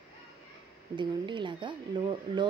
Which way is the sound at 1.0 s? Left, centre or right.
Centre.